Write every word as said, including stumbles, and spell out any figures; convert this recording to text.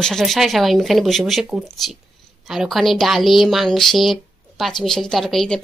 খোসা টোসা সব আমি এখানে বসে বসে কুটছি। আর ওখানে ডালে, মাংসে, পাঁচমিশালি তরকারিতে।